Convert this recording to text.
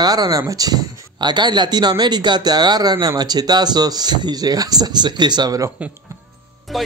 Agarran a machetazos. Acá en Latinoamérica te agarran a machetazos y llegás a hacer esa broma.